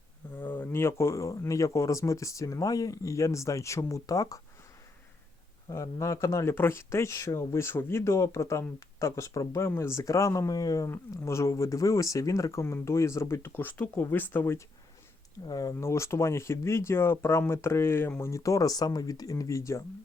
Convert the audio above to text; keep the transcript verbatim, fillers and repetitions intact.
Е, Ніякого, ніякого розмитості немає, і я не знаю, чому так. Е, На каналі ProHitech вийшло відео про там також проблеми з екранами, можливо, ви дивилися. Він рекомендує зробити таку штуку, виставити е, в налаштуваннях NVIDIA параметри монітора саме від NVIDIA.